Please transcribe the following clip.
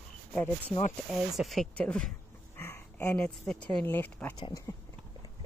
But it's not as effective, and it's the turn left button.